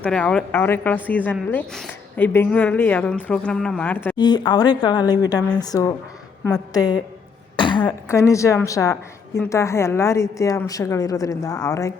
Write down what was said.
ಅವರೆಕಾಳು ಸೀಸನಲ್ಲಿ ಈ ಬೆಂಗಳೂರಲ್ಲಿ ಯಾವುದೋ ಒಂದು ಪ್ರೋಗ್ರಾಮ್ನ ಮಾಡ್ತಾರೆ. ಈ ಅವರೆಕಾಳಲ್ಲಿ ವಿಟಮಿನ್ಸು ಮತ್ತು ಖನಿಜಾಂಶ ಇಂತಹ ಎಲ್ಲ ರೀತಿಯ ಅಂಶಗಳಿರೋದ್ರಿಂದ ಅವರೆ.